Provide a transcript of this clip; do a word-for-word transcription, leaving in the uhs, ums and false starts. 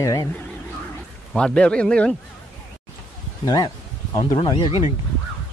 What? නෑ, අඳුරන අයියා කෙනෙක්.